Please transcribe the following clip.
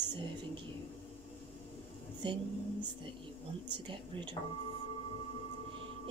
Serving you, things that you want to get rid of.